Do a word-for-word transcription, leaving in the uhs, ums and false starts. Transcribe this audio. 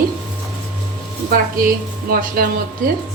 বাকি মশলার মধ্যে।